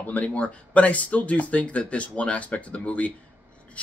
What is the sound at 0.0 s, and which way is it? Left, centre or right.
Speech, left.